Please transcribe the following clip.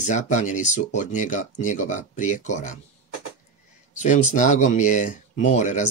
Zapanjeni su od njega njegova prijekora. Svojom snagom je more.